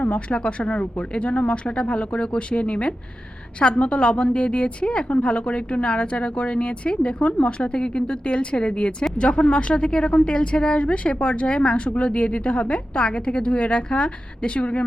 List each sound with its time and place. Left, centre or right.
0.0 s speech: left